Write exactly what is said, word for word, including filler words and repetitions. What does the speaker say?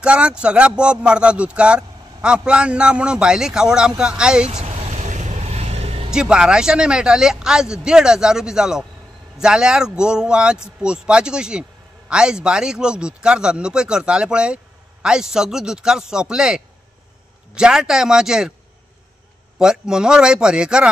दुदकारांक सगळ्या बोब मारता दुदकार. आं प्लांट ना म्हणून भायली खावड आमकां आयज जी बाराशांनी मेळटाली आज देड हजार रुपया जालो. जाल्यार गोरवां पोसपाची कशी? आयज बारीक लोक दुदकार धंदो पळय करताले पळय, आयज सगळे दुदकार सोंपले. ज्या टायमाचेर मनोहरभाई पर्येकरान.